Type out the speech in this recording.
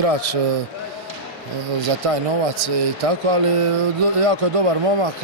Igrač za taj novac i tako, ali jako je dobar momak.